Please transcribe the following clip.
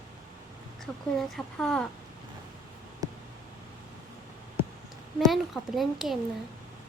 ขอบคุณนะคะพ่อ แม่หนูขอไปเล่นเกมนะ